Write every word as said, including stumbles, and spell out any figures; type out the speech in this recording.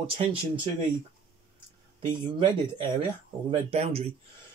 Attention to the the redded area, or the red boundary.